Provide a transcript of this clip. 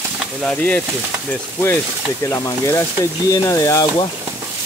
El ariete, después de que la manguera esté llena de agua,